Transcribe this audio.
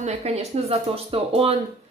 Конечно, за то, что он